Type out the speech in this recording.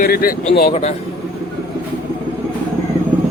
കയറിയിട്ട് ഒന്ന് നോക്കട്ടെ.